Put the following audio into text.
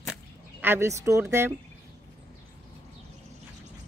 I will store them.